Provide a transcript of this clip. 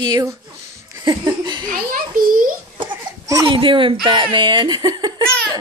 You. Hi, Abby. What are you doing, Batman?